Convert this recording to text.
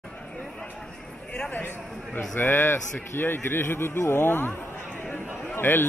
Pois é, essa aqui é a igreja do Duomo. É